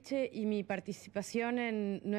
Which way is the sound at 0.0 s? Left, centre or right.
Centre.